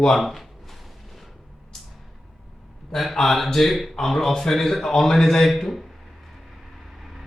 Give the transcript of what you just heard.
1। আর যে আমরা অফলাইনে অনলাইনে যাই একটু।